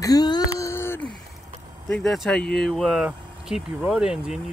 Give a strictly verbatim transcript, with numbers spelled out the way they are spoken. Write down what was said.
Good. I think that's how you uh, keep your rod ends in.